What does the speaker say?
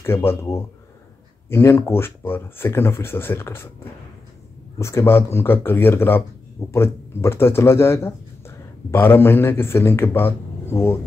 उसके बाद वो इंडियन कोस्ट पर second officer cell कर सकते हैं। उसके बाद उनका करियर ग्राफ ऊपर बढ़ता चला जाएगा। 12 महीने के सेलिंग के बाद वो।